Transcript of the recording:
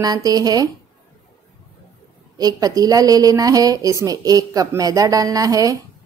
बनाते हैं। एक पतीला ले लेना है, इसमें 1 कप मैदा डालना है।